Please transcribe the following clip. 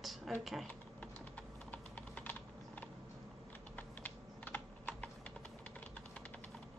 Okay.